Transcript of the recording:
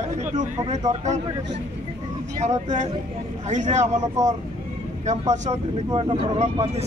এইটো খুবেই দৰকাৰ। ছাৰতে আহি যে আমালোকৰ কেম্পাছত এনেকুৱা এটা প্ৰগ্ৰাম পাতিছে।